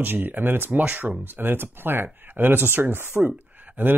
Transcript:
And then it's mushrooms, and then it's a plant, and then it's a certain fruit, and then